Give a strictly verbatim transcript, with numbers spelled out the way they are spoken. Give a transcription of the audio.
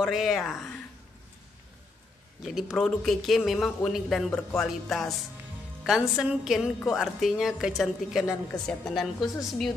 Korea. Jadi produk Keke memang unik dan berkualitas. Kansen Kenko artinya kecantikan dan kesehatan, dan khusus beauty.